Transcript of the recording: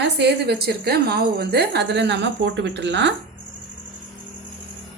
சேர்த்து வச்சுருக்க மாவு வந்து அதில் நம்ம போட்டு விட்டுடலாம்.